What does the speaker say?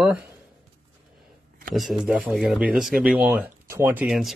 This is definitely going to be, this is going to be one with 20 inserts.